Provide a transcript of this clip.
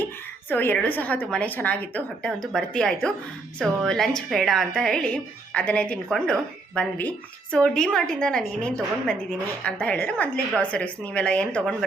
So ಎರಡೂ ಸಹ ತುಂಬಾ ಚೆನ್ನಾಗಿತ್ತು. ಹೊಟ್ಟೆ ಅಂತೂ ಭರ್ತಿ ಆಯಿತು. ಸೊ ಲಂಚ್ ಬೇಡ ಅಂತ ಹೇಳಿ ಅದನ್ನೇ ತಿನ್ಕೊಂಡು ಬಂದ್ವಿ. ಸೊ ಡಿಮಾರ್ಟಿಂದ ನಾನು ಏನೇನು ತೊಗೊಂಡು ಬಂದಿದ್ದೀನಿ ಅಂತ ಹೇಳಿದ್ರೆ, ಮಂತ್ಲಿ ಗ್ರಾಸರೀಸ್ ನೀವೆಲ್ಲ ಏನು ತೊಗೊಂಡು.